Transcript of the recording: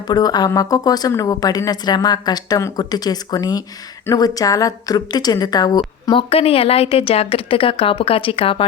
అప్పుడు ఆ మొక్క కోసం నువ్వు పడిన శ్రమ, కష్టం గుర్తు చేసుకొని నువ్వు చాలా తృప్తి చెందుతావు. మొక్కని ఎలా అయితే జాగ్రత్తగా కాపు కాచి.